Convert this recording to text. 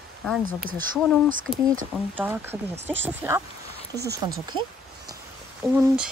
Ja, in so ein bisschen Schonungsgebiet und da kriege ich jetzt nicht so viel ab. Das ist ganz okay. Und